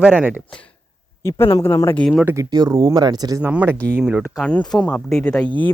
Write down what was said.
വരാനായിട്ട്. ഇപ്പം നമുക്ക് നമ്മുടെ ഗെയിമിലോട്ട് കിട്ടിയ റൂമർ അനുസരിച്ച് നമ്മുടെ ഗെയിമിലോട്ട് കൺഫേം അപ്ഡേറ്റ് ചെയ്ത ഈ.